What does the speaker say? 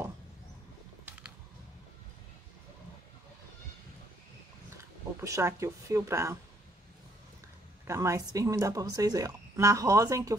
Vou puxar aqui o fio pra ficar mais firme, dá pra vocês verem, ó. Na rosa em que o